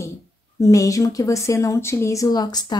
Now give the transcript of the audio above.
Mesmo que você não utilize o Lockstar.